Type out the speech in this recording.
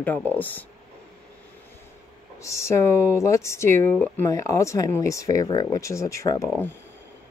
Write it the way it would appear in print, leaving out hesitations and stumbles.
Doubles. So let's do my all-time least favorite, which is a treble.